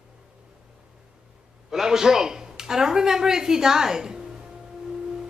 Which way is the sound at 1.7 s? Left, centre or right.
Centre.